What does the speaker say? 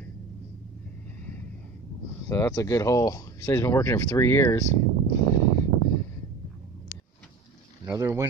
So that's a good hole. So he's been working it for 3 years. Another win.